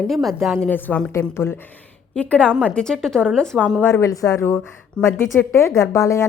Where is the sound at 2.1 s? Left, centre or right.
Left.